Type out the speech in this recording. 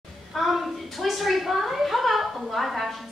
Toy Story 5? How about a live action